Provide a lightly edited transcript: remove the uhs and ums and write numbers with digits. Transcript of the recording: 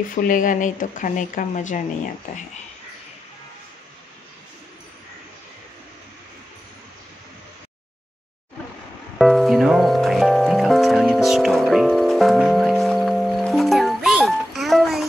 फूलेगा नहीं तो खाने का मज़ा नहीं आता है। You know, I think I'll tell you the story of my life.